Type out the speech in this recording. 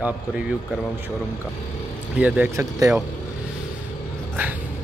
आपको review करवाऊँ showroom का। ये देख सकते हो।